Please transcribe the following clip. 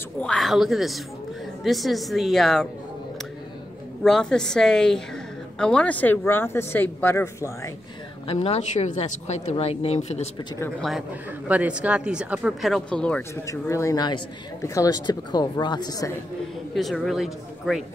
Wow, look at this. This is the Rothesay, I want to say Rothesay butterfly. I'm not sure if that's quite the right name for this particular plant, but it's got these upper petal pelorics, which are really nice. The color's typical of Rothesay. Here's a really great